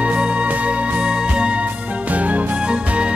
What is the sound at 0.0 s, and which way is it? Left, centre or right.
Music, right.